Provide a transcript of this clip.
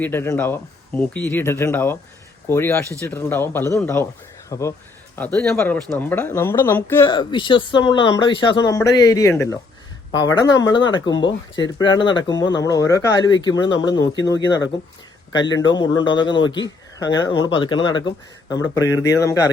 ഇട്ടിട്ടുണ്ടാവാം, മൂക്ക് ചിരി ഇട്ടിട്ടുണ്ടാവാം, കോഴി കാഷിച്ചിട്ടുണ്ടാവാം, പലതും ഉണ്ടാവാം. അപ്പോൾ അത് ഞാൻ പറഞ്ഞു. പക്ഷെ നമുക്ക് വിശ്വാസമുള്ള നമ്മുടെ വിശ്വാസം നമ്മുടെ ഒരു ഏരിയ ഉണ്ടല്ലോ. അപ്പോൾ അവിടെ നമ്മൾ നടക്കുമ്പോൾ, ചെരുപ്പിടാണ്ട് നടക്കുമ്പോൾ നമ്മൾ ഓരോ കാല് വയ്ക്കുമ്പോഴും നമ്മൾ നോക്കി നോക്കി നടക്കും. കല്ലുണ്ടോ മുള്ളുണ്ടോ എന്നൊക്കെ നോക്കി അങ്ങനെ നമ്മൾ പതുക്കനെ നടക്കും. നമ്മുടെ പ്രകൃതിയെ നമുക്ക്.